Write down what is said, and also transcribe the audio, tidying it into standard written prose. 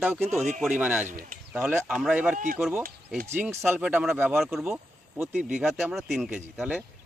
কিন্তু অধিক পরিমাণে আসবে। তাহলে আমরা এবার কি করব, এই জিঙ্ক সালফেট আমরা ব্যবহার করব প্রতি বিঘাতে আমরা 3 কেজি। তাহলে